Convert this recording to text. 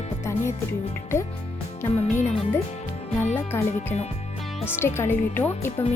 இப்போ தண்ணியை திருவி விட்டுட்டு நம்ம மீனை வந்து நல்லா கழுவிக்கணும். ஃபஸ்ட்டே கழுவிட்டோம். இப்போ.